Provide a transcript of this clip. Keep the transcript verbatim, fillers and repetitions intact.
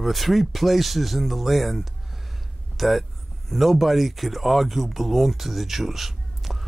There were three places in the land that nobody could argue belonged to the Jews.